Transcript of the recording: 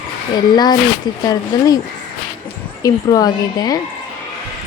ಎಲ್ಲ ರೀತಿ ಥರದಲ್ಲಿ ಇಂಪ್ರೂವ್ ಆಗಿದೆ.